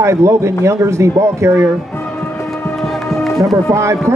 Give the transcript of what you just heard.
Logan Youngers, the ball carrier. Number 5,